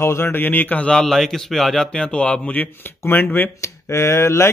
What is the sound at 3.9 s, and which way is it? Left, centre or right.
Speech, left.